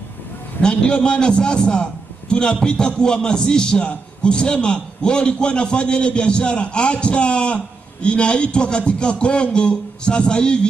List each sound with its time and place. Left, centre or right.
0.6 s a man's voice: centre